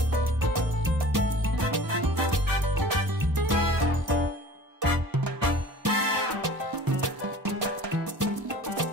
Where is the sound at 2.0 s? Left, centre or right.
Right.